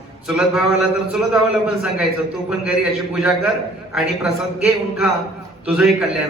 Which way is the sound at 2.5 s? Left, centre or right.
Centre.